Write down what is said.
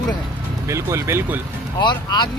है। बिल्कुल बिल्कुल। और आदमी।